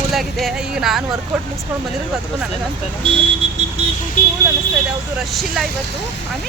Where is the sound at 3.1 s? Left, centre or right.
Right.